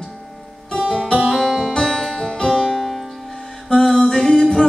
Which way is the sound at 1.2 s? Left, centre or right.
Centre.